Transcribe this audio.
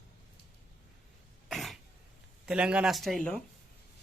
తెలంగాణ స్టైల్లో.